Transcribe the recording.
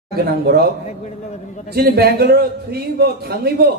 Gwnang borok. Chini Bangalore thwibo thangwibo.